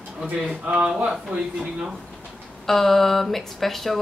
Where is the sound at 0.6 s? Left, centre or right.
Centre.